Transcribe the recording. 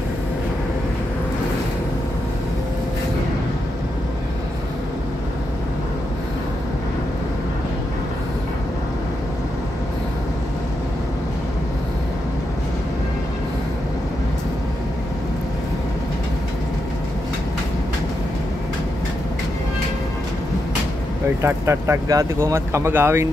ඔය ටක් ටක් ටක් ගාද්දි කොහොමත් කඹ ගාව ඉන්න.